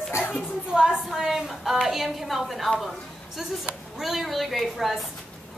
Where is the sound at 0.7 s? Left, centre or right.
Centre.